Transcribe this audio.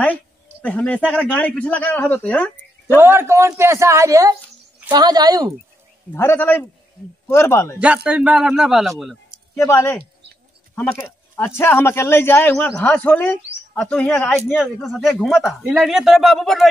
है? तो हमेशा एकरा गाड़ी पीछे लगा रहबे तो, हाँ? तोर कौन पैसा है रे? कहाँ जायू? घरे चले कोर बाले। जा तैन बाल हम ना बाला बोले। के बाले? अच्छा, हम अकेले जाए, हुआँ घास छोली, आ तू हियाँ आए, हियाँ एक साथे घूमता। इला नहीं तोरे बाबू पर।